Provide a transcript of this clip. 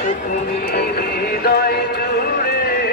তুমি হৃদয় জুড়ে।